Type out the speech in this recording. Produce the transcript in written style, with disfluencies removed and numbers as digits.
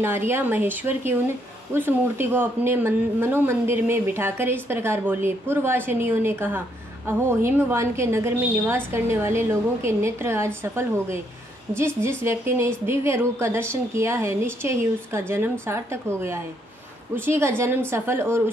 नारियां महेश्वर की उस मूर्ति को अपने मनोमंदिर में बिठाकर इस प्रकार बोली। पुरवासिनियों ने कहा, अहो, हिमवान के नगर में निवास करने वाले लोगों के नेत्र आज सफल हो गए। जिस जिस व्यक्ति ने इस दिव्य रूप का दर्शन किया है, निश्चय ही उसका जन्म सार्थक हो गया है। उसी का जन्म सफल और।